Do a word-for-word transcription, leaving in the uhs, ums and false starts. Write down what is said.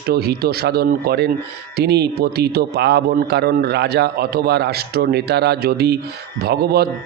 হিত সাধন করেন, তিনি পতিত পাবন। কারণ রাজা অথবা রাষ্ট্র নেতারা যদি ভগবত।